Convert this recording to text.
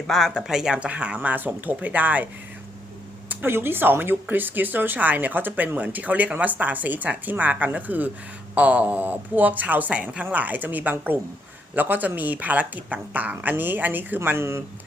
บ้าง แต่พยายามจะหามาสมทบให้ได้ พอยุคที่2มายุคคริสคริสตัลชายเนี่ยเขาจะเป็นเหมือนที่เขาเรียกกันว่า Star Seed ที่มากันก็คือ พวกชาวแสงทั้งหลายจะมีบางกลุ่ม แล้วก็จะมีภารกิจต่างๆ อันนี้คือมัน